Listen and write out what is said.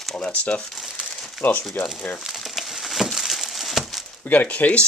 All that stuff. What else we got in here? We got a case.